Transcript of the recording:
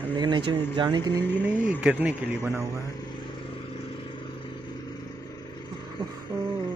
लेकिन नीचे जाने के लिए नहीं, गिरने के लिए बना हुआ है।